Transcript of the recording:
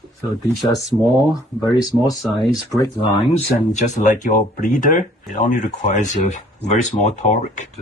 So these are small, very small size brake lines, and just like your bleeder, it only requires a very small torque.